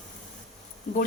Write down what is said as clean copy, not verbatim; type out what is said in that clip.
বড়ি।